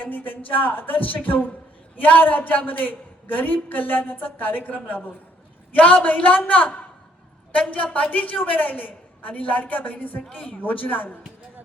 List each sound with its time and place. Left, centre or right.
0.0 s a woman's voice: left
5.7 s a woman's voice: left
7.5 s a woman's voice: left